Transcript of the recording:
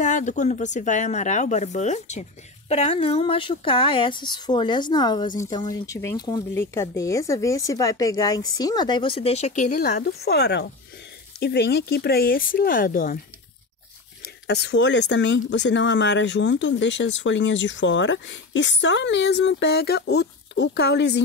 Cuidado quando você vai amarar o barbante, para não machucar essas folhas novas. Então, a gente vem com delicadeza, vê se vai pegar em cima, daí você deixa aquele lado fora, ó. E vem aqui para esse lado, ó. As folhas também você não amara junto, deixa as folhinhas de fora e só mesmo pega o caulezinho.